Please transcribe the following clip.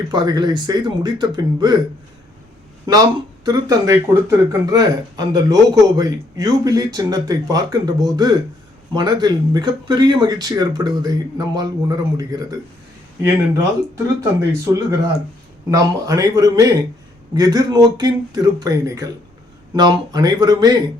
பாதைகளை செய்து முடித்த பின்பு நாம் திருத்தந்தை கொடுத்திருக்கின்ற அந்த லோகோவை, யூபிலி சின்னத்தை பார்க்கின்ற போது மனதில் மிகப்பெரிய மகிழ்ச்சி ஏற்படுவதை நம்மால் உணர முடிகிறது. ஏனென்றால் திருத்தந்தை சொல்லுகிறார், நாம் அனைவருமே எதிர்நோக்கின் திருப்பயணிகள், நாம் அனைவருமே.